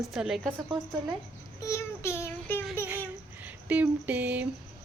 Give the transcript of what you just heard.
चालू आहे. कसा पाऊस चालू आहे? Team team team team. Team team.